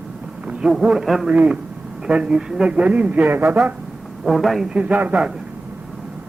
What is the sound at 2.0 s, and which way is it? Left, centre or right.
A man's voice, centre.